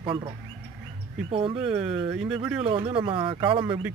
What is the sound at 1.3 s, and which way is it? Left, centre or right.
Speech, right.